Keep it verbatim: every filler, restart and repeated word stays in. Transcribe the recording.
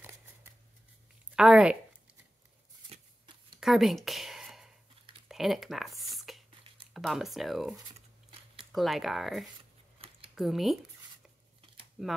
All right. Carbink, Panic Mask, Abomasnow, Gligar, Goomy,